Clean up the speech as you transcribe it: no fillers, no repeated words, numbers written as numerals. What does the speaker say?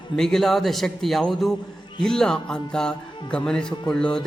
ಮಿಗಿಲಾದ ಶಕ್ತಿ ಯಾವುದೂ ಇಲ್ಲ ಅಂತ ಗಮನಿಸಿಕೊಳ್ಳೋದೇ.